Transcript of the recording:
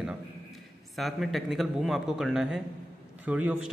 साथ में technical boom आपको करना है, थ्योरी ऑफ।